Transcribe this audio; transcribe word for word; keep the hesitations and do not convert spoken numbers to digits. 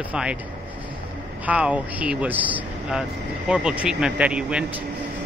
How he was, uh, horrible treatment that he went.